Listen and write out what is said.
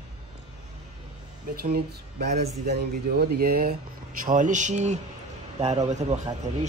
بتونید بعد از دیدن این ویدیو دیگه چالشی در رابطه با خط ریش.